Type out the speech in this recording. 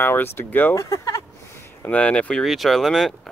Hours to go. And then if we reach our limit,